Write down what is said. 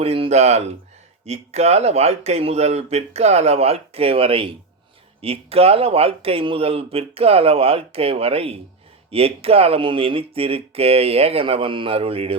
புரிந்தால் இக்கால வாழ்க்கை முதல் பிற்கால வாழ்க்கை வரை, இக்கால வாழ்க்கை முதல் பிற்கால வாழ்க்கை வரை எக்காலமும் இனித்திருக்க ஏகனவன் அருளிடு.